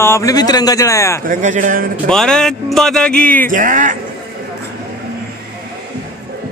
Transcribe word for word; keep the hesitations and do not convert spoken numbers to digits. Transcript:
आपने भी तिरंगा चढ़ाया? तिरंगा चढ़ाया मैंने। भारत माता की जय।